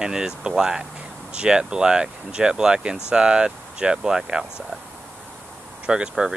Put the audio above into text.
And it is black, jet black, jet black inside, jet black outside. Truck is perfect.